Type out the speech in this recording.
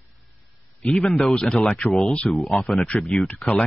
Even those intellectuals who often attribute